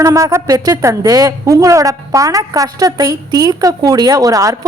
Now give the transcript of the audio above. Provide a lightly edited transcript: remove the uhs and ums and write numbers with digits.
பெற்று தந்து உங்களோட பண கஷ்டத்தை தீர்க்கக்கூடிய ஒரு அற்புத.